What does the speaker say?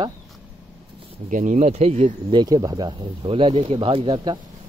गनीमत है ये लेके भागा है, झोला लेके भाग जाता।